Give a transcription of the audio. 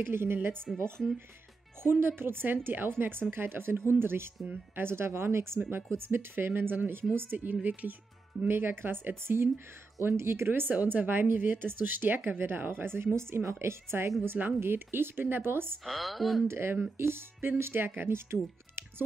Wirklich in den letzten Wochen 100% die Aufmerksamkeit auf den Hund richten. Also da war nichts mit mal kurz mitfilmen, sondern ich musste ihn wirklich mega krass erziehen. Und je größer unser Weimi wird, desto stärker wird er auch. Also ich musste ihm auch echt zeigen, wo es lang geht. Ich bin der Boss und ich bin stärker, nicht du. So.